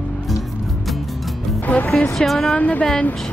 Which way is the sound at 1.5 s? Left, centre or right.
Left.